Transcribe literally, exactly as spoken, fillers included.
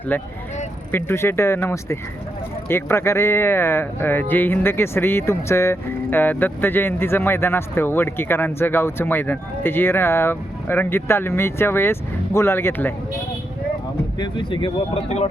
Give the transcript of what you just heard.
घेतलाय. पिंटू शेट, नमस्ते. एक प्रकारे अ, जे हिंद केसरी तुमचं अ, दत्त जयंतीचं मैदान असतं, वडकीकरांचं गावचं मैदान, त्याची र- रंगीत तालमीच्या वेळेस गुलाल घेतलाय. हा, मग तेच विषय की बुवा प्रत्येकाला.